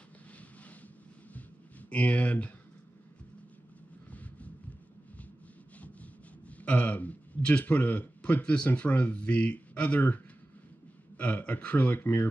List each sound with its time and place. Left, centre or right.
1.9 s speech: left
4.1 s vehicle: left
6.6 s a man's voice: left